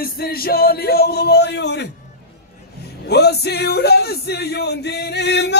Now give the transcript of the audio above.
Istencal yaweḍ wayur. Wasi ula d zziyun din imma